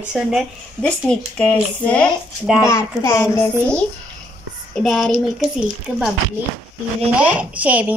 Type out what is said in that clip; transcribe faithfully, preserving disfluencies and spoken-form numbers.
ഉണ്ട്. ഇത് Snickers, Dark Fantasy, Dairy Milk Silk, Bubbly, പിന്നെ ഷേവിങ്.